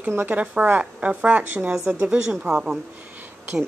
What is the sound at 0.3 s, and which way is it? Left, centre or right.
Speech, right.